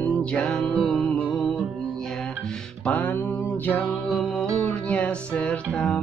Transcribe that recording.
Panjang umurnya, panjang umurnya serta.